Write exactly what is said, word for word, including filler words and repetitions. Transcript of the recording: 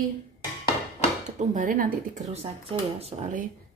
Ketumbarnya nanti digerus saja ya, soalnya.